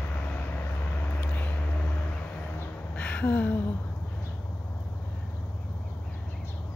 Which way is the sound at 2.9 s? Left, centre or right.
Centre.